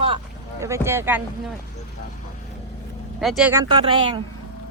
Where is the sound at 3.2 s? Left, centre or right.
Centre.